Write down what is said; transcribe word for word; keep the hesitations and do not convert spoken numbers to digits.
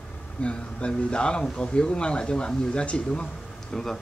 À, tại vì đó là một cổ phiếu cũng mang lại cho bạn nhiều giá trị đúng không? Đúng rồi.